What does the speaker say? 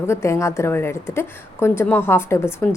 அளவுக்கு தேங்காய் துருவல் எடுத்துகிட்டு கொஞ்சமாக half table spoon.